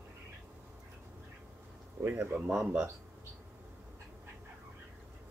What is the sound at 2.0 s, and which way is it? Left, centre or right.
Speech, right.